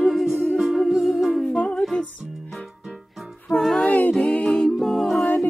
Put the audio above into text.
For this Friday morning.